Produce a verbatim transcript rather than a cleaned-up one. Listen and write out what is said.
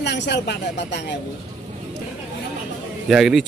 Angsal, Pak, nek patang ewu. Ya, ini.